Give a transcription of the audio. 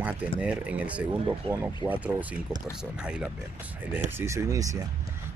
A tener en el segundo cono 4 o 5 personas. Ahí las vemos. El ejercicio inicia.